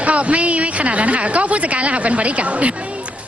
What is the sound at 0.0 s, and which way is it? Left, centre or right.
A woman's voice, right.